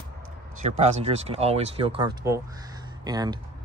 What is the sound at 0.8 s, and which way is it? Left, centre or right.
Speech, centre.